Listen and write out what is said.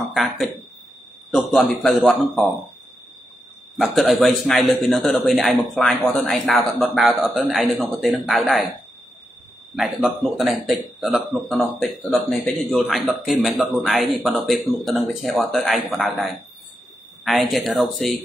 ការកិច្ចទោសទណ្ឌពីផ្លូវរដ្ឋហ្នឹងផង។ បើគិតឲ្យវែងឆ្ងាយលើសពីហ្នឹងទៅ ដល់ពេលនេះឯងមកផ្លាញអស់ទៅ ឯងដើរទៅដុត ដើរទៅអត់ទៅ ឯងនៅក្នុងប្រទេសហ្នឹងដៅដែរ ណែទៅដុតភ្នក់ទៅនេះបន្តិច ទៅដុតភ្នក់ទៅនោះបន្តិច ទៅដុតនេះបន្តិច យល់ថាឯងដុតគេ មិនមែនដុតខ្លួនឯងទេ ប៉ុន្តែពេលភ្នក់ទៅនឹងវាឆេះអស់ទៅ ឯងក៏ក្តៅដែរ ឯងចេះតែរកស៊ី។